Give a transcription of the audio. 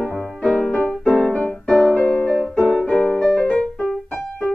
(no speech)